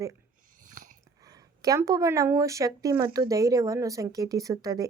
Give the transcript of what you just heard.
ಕೆಂಪು ಬಣ್ಣವು ಶಕ್ತಿ ಮತ್ತು ಧೈರ್ಯವನ್ನು ಸಂಕೇತಿಸುತ್ತದೆ.